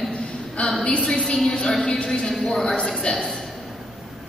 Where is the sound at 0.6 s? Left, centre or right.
Left.